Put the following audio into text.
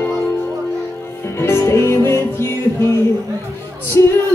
And stay with you here.